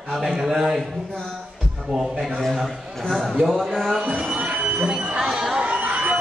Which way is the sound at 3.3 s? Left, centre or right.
Centre.